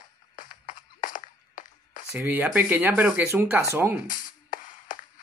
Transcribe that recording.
Se veía pequeña, pero que es un casón.